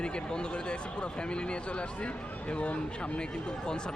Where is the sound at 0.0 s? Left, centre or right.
Left.